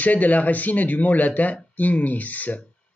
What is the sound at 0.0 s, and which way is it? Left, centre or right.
Speech, left.